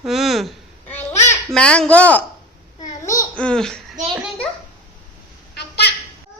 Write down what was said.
Mango. ಏನದು? ಅಕ್ಕ.